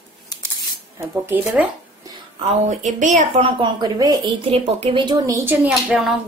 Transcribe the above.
ପକେଇଦେବେ। ଆଉ ଏବେ ଆପଣ କଣ କରିବେ, ଏଇଥିରେ ପକେଇବେ ଯୋଉ ନେଇଛନ୍ତି ଆପଣ।